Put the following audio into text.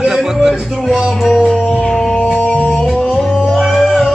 De nuestro amor.